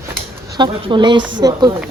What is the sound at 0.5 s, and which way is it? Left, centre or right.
Speech, centre.